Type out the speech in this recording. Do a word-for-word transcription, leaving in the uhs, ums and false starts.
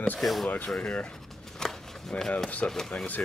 This cable box right here. They have separate things here.